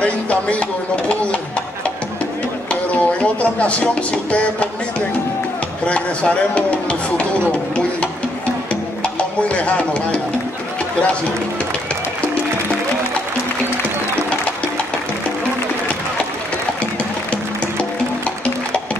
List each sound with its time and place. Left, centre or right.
0.0 s music: left
2.7 s speech: left
5.9 s music: left
9.0 s music: left